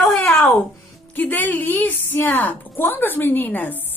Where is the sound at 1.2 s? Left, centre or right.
Left.